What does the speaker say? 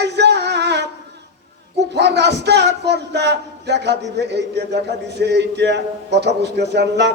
কুফার রাস্তা কোনটা? দেখা দিবে এইটা, দেখা দিছে এইটা। কথা বুঝতেছেন না?